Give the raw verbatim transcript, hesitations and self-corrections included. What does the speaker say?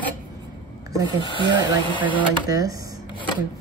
'Cause I can feel it, like if I go like this, I can